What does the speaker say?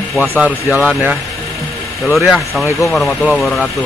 Puasa harus jalan ya. Ya lur ya, assalamualaikum warahmatullahi wabarakatuh.